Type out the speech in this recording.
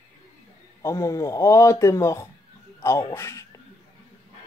Oh mon, oh, t'es mort. Oh.